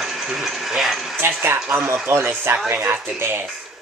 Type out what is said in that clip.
Yeah, just got one more bonus segment after this.